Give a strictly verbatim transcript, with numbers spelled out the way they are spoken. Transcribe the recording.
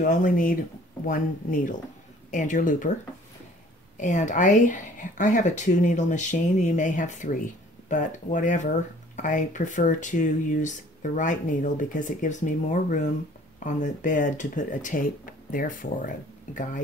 You only need one needle and your looper. And I, I have a two needle machine. You may have three, but whatever. I prefer to use the right needle because it gives me more room on the bed to put a tape there for a guide.